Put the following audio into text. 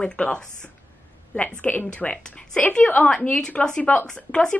With gloss. Let's get into it. So if you are new to Glossybox, Glossy